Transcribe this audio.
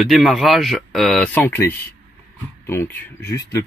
Le démarrage sans clé. Donc juste le